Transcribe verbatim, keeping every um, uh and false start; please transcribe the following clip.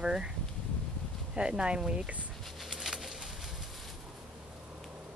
At nine weeks.